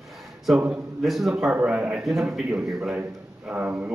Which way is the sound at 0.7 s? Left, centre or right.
Centre.